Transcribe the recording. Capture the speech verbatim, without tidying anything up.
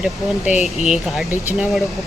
అంతే, ఏ కార్డు ఇచ్చినా వాడు.